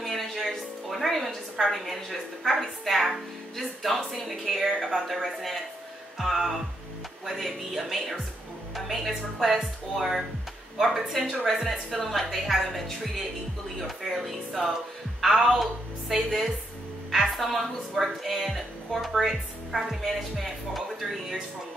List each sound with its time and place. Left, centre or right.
0.0 s a woman's voice: centre